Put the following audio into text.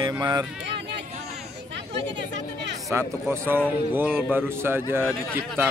Neymar. 1-0, gol baru saja diciptakan.